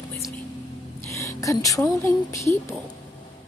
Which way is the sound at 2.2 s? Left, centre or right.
Centre.